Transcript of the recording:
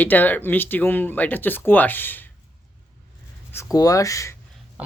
এটা মিষ্টি কুমড়, এটা হচ্ছে স্কোয়াশ। স্কোয়াশ।